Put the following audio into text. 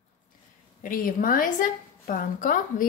Rīvmaize, panko.